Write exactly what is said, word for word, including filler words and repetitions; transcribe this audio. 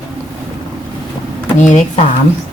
นี่เลขสาม